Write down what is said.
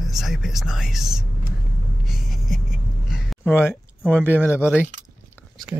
Let's hope it's nice. Right, I won't be a minute, buddy. Just going.